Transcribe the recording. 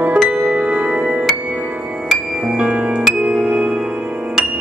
(no speech)